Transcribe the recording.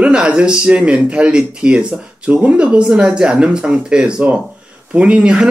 그런 아저씨의 mentality에서 조금 더 벗어나지 않은 상태에서 본인이 하는